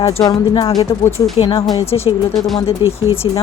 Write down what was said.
আর জন্মদিনের আগে তো প্রচুর কেনা হয়েছে, সেগুলো তো তোমাদের দেখিয়েছিলাম।